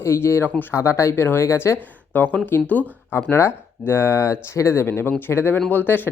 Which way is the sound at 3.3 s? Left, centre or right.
Left.